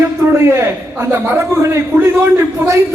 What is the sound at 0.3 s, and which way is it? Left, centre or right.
A man's voice, right.